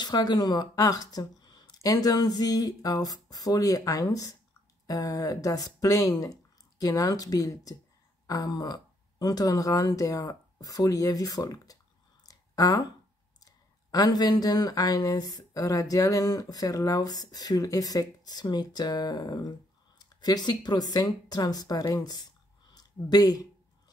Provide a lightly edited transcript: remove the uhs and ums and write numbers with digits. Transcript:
Frage Nummer 8. Ändern Sie auf Folie 1 das Plane genannt Bild am unteren Rand der Folie wie folgt. A. Anwenden eines radialen Verlaufsfülleffekts mit 40% Transparenz. B.